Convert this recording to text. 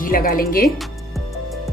घी लगा लेंगे।